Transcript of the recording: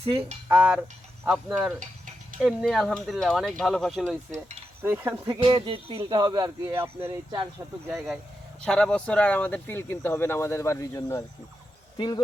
আর আপনার এমনি আলহামদুলিল্লাহ অনেক ভালো ফসল হয়েছে। তো এখান থেকে যে তিলটা হবে আর কি, আপনার এই 4 শতক জায়গায় সারা বছর আর আমাদের তিল কিনতে হবে না আমাদের বাড়ির জন্য আর কি। তিলগুলো।